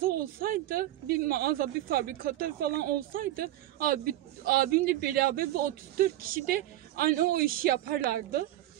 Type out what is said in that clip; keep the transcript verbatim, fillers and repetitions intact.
Olsaydı, bir mağaza, bir fabrikatör falan olsaydı abi, abimle beraber bu otuz dört kişi de aynı o işi yaparlardı.